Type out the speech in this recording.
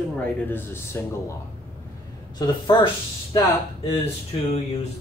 And write it as a single log. So the first step is to use